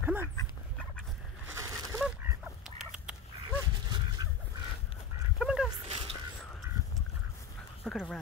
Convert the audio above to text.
Come on. Come on. Come on. Come on, guys. Look at her run.